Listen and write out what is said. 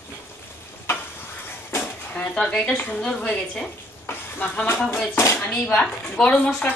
তরকারিটা সুন্দর হয়ে গেছে, মাখা মাখা হয়েছে। আমি এবার গরম মশলা।